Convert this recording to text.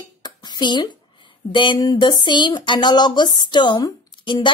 Field, then the same analogous term in that.